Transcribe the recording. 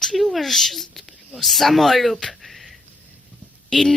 Czyli uważasz się za dobrego samolub. Inny.